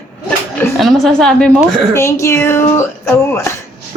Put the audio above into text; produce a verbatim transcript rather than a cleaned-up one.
Ano masasabi mo? Thank you so much.